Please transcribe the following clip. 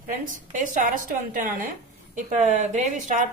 Friends, paste அரைச்சிட்டு வந்துட்டேன் நான். இப்போ கிரேவி ஸ்டார்ட்.